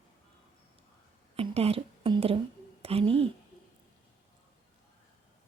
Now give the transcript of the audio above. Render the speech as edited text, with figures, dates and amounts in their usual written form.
అంటారు అందరూ. కానీ.